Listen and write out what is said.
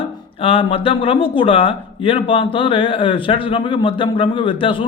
ಆ ಮಧ್ಯಮ ಗ್ರಾಮು ಕೂಡ ಏನಪ್ಪ ಅಂತಂದರೆ ಷಡ್ಜ ಗ್ರಾಮಿಗೆ ಮಧ್ಯಮ ಗ್ರಾಮಿಗೆ ವ್ಯತ್ಯಾಸ.